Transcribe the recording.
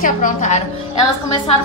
Que aprontaram. Elas começaram.